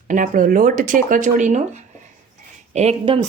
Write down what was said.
અને આપણો લોટ છે કચોડીનો એકદમ.